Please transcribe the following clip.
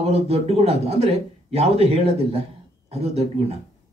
ಅವರ ದೊಡ್ಡ ಗುಣ ಅದು. ಅಂದರೆ ಯಾವುದು ಹೇಳೋದಿಲ್ಲ, ಅದು ದೊಡ್ಡ ಗುಣ.